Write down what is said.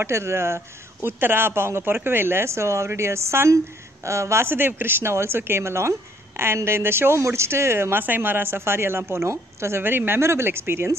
Daughter Uthra, அப்போ அவங்க பிறக்கவே இல்லை. ஸோ அவருடைய son Vasudev Krishna also came along. And இந்த ஷோ முடிச்சுட்டு மாசாய் மாரா சஃபாரி எல்லாம் போனோம். It was a very memorable experience.